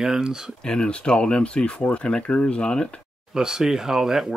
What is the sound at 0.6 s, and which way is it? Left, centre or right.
Speech, centre.